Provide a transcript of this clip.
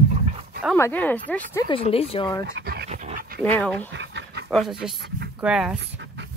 Oh my goodness, there's stickers in these jars now. Or else it's just grass.